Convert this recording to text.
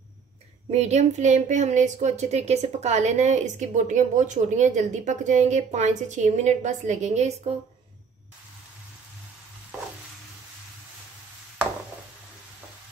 Medium flame पे हमने इसको अच्छे तरीके से पका लेना है। इसकी बोटियाँ बहुत छोटी हैं, जल्दी पक जाएंगे। 5 से 6 मिनट बस लगेंगे इसको।